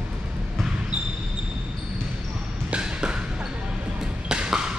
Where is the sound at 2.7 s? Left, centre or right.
Right.